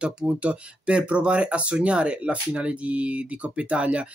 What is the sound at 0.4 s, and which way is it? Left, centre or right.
Speech, right.